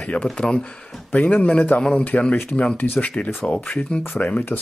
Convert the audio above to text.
Herbert dran. Bei Ihnen, meine Damen und Herren, möchte ich mich an dieser Stelle verabschieden. Ich freue mich, dass